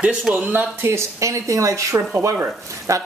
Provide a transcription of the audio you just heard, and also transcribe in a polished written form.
This will not taste anything like shrimp, however. That